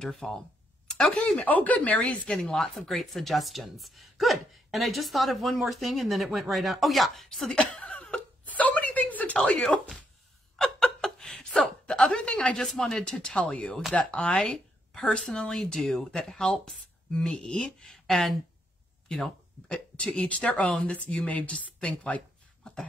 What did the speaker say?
Wonderful. Okay. Oh, good. Mary's getting lots of great suggestions. Good. And I just thought of one more thing and then it went right out. Oh, yeah. So so many things to tell you. So the other thing I just wanted to tell you that I personally do that helps me, and, you know, to each their own, this you may just think like, what the